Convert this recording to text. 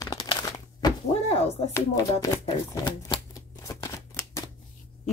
What else? Let's see more about this person. You